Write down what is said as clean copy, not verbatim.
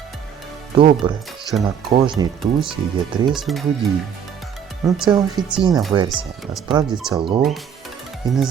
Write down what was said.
Добре, що на кожній тусі є трезвий водій. Ну, це офіційна версія, насправді це лох і не.